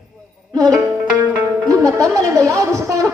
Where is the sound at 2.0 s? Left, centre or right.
Right.